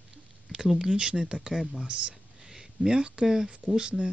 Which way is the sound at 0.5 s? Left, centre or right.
Centre.